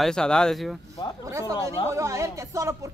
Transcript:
A esa edad, decía. Por eso le digo yo a él que solo porque